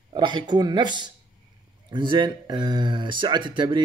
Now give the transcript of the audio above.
راح يكون نفس زين سعة التبريد.